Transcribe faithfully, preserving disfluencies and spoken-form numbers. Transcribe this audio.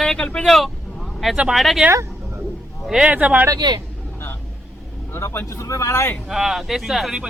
ए, कल्पेश भाऊ, याचं भाडं घ्या. ए, याचं भाडं घे. थोडा पंचवीस रुपये भाडा आहे. हा, तेच तर. आणि.